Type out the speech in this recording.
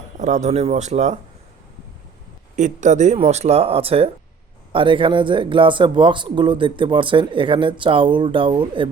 রাঁধুনি মশলা ইত্যাদি মশলা আছে। আর এখানে যে গ্লাসে বক্সগুলো দেখতে পাচ্ছেন, এখানে চাউল ডাউল।